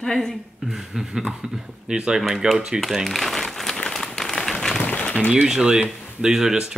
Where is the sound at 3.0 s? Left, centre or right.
Centre.